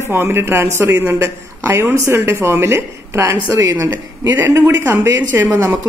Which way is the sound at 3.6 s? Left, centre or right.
Right.